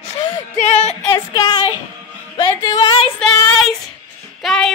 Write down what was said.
To the sky, but the eyes, sky.